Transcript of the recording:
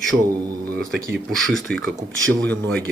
Пчел такие пушистые, как у пчелы ноги.